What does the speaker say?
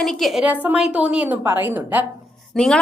തനിക്ക് രസമായി തോന്നിയെന്നും പറയുന്നുണ്ട്. നിങ്ങൾ.